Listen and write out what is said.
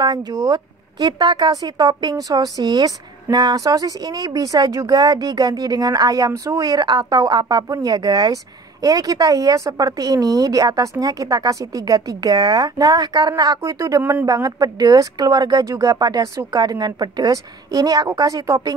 Lanjut, kita kasih topping sosis. Nah, sosis ini bisa juga diganti dengan ayam suwir atau apapun ya guys. Ini kita hias seperti ini, di atasnya kita kasih 3-3. Nah, karena aku itu demen banget pedes, keluarga juga pada suka dengan pedes, ini aku kasih topping.